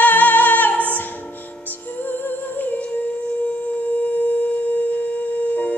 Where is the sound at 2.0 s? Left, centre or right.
Left.